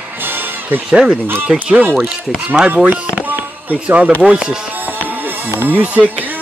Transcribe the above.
Takes everything. It takes your voice, takes my voice, takes all the voices. And the music.